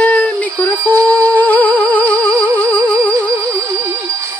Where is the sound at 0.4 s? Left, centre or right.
Centre.